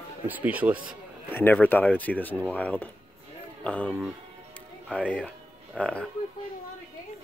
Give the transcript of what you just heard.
I'm speechless. I never thought I would see this in the wild.